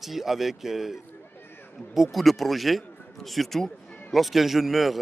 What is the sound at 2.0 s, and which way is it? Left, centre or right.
A man's voice, centre.